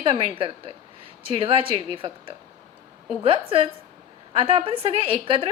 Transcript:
Comment करतोय. चिडवा चिडवी फक्त उगाचच. आता आपण सगळे एकत्र.